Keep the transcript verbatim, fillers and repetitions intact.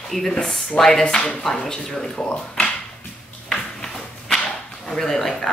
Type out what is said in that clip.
Even the slightest incline, which is really cool. Yeah, I really like that.